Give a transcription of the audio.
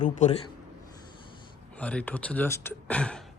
উপরে। আর এটা হচ্ছে জাস্ট।